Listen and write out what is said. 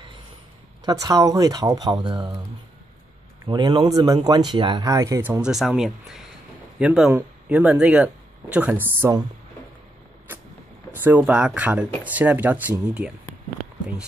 它超会逃跑的，我连笼子门关起来，它还可以从这上面。原本这个就很松，所以我把它卡的现在比较紧一点。等一下。